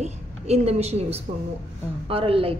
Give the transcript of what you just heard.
இந்த machine use பண்ணுவோம், RL light.